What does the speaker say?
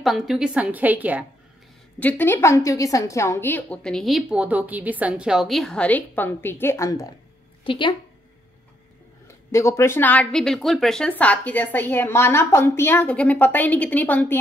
पंक्तियों की संख्या ही क्या है। जितनी पंक्तियों की संख्या होगी उतनी ही पौधों की भी संख्या होगी हर एक पंक्ति के अंदर। ठीक है, देखो प्रश्न 8 भी बिल्कुल प्रश्न 7 के जैसा ही है। माना पंक्तियां, क्योंकि हमें पता ही नहीं कितनी पंक्तियां।